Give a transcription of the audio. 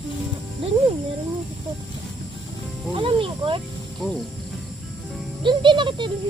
Doon yun, meron yung sa court. Oo. Alam mo yung court? Oo. Doon din nakita.